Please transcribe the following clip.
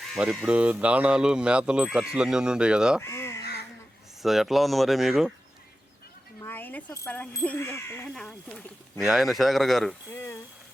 మరి ఇప్పుడు దాణాలు, మేతలు, ఖర్చులు అన్నీ ఉండి ఉంటాయి కదా. సో ఎట్లా ఉంది మరి మీకు? మా ఆయన చెప్పాలని నేను చెప్పలేను అవన్నీ. మీ ఆయన శేఖర్ గారు.